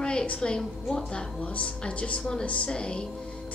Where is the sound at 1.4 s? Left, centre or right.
Left.